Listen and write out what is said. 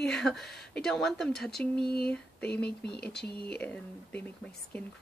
I don't want them touching me. They make me itchy and they make my skin